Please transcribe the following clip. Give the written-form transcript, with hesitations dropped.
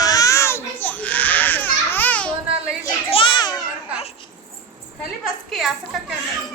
तो ना लई विचित्र आहे बरं का. खाली बस की, असं का कॅमेरा?